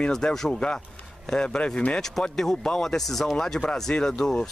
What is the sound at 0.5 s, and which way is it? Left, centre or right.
A man's voice, left.